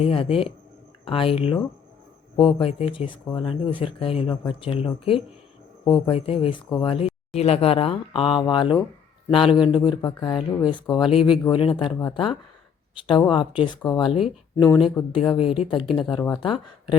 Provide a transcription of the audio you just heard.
అదే ఆయిల్లో పోపు అయితే చేసుకోవాలండి. ఉసిరికాయ నిల్వ పచ్చడిలోకి పోపు అయితే వేసుకోవాలి. జీలకర్ర, ఆవాలు, 4 ఎండుమిరపకాయలు వేసుకోవాలి. ఇవి గోలిన తర్వాత స్టవ్ ఆఫ్ చేసుకోవాలి. నూనె కొద్దిగా వేడి తగ్గిన తర్వాత.